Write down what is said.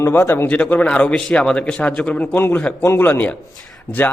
ধন্যবাদ। এবং যেটা করবেন আরও বেশি আমাদেরকে সাহায্য করবেন কোনগুলো নিয়ে, যে।